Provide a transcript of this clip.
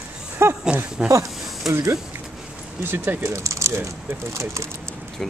Was it good? You should take it then. Yeah, definitely take it.